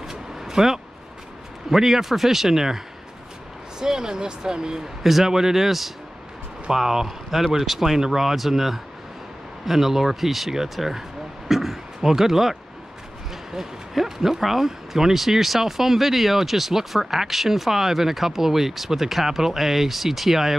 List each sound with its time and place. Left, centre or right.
0.0 s vehicle: centre
1.7 s speech: centre
3.8 s speech: centre
5.0 s speech: centre